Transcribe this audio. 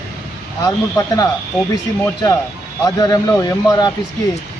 ఆర్మూర్ పట్టణ ఓబీసీ మోర్చా ఆధ్వర్యంలో ఎంఆర్ ఆఫీస్కి.